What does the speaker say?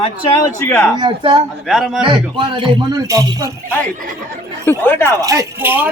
அச்சா வச்சுக்க. நீ அடிச்சா? அது வேற மாதிரி இருக்கும். டேய், போடா டேய், மண்ணூலி பாப்பு, போ. ஏய், போடாவா? ஏய், போடா.